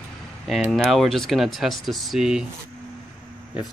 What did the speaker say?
And now we're just gonna test to see if